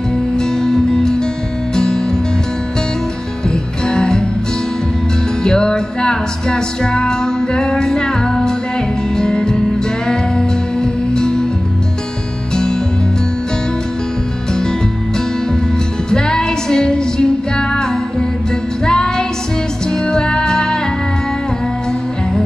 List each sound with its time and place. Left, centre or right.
0.4 s music: centre
3.4 s music: centre
5.4 s music: centre
14.5 s music: centre
16.1 s music: centre
18.9 s music: centre